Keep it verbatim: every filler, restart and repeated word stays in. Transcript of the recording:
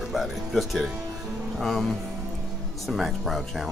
Everybody. Just kidding. Um, it's the Max Proud channel.